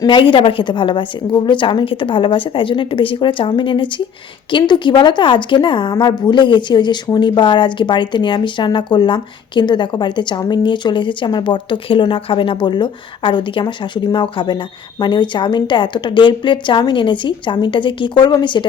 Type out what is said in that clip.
ম্যাগিটা আবার খেতে ভালোবাসে, গুবলু চাউমিন খেতে ভালোবাসে, তাই জন্য একটু বেশি করে চাউমিন এনেছি। কিন্তু কী বলতো, আজকে না আমার ভুলে গেছি, ওই যে শনিবার আজকে বাড়িতে নিরামিষ রান্না করলাম, কিন্তু দেখো বাড়িতে চাউমিন নিয়ে চলে এসেছি। আমার বর তো খেলো না, খাবে না বললো, আর ওদিকে আমার শাশুড়ি মাও খাবে না। মানে ওই চাউমিনটা এতটা 1.5 প্লেট চাউমিন এনেছি, চাউমিনটা যে কী করবো আমি সেটা।